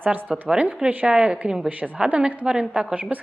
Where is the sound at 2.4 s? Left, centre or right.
Centre.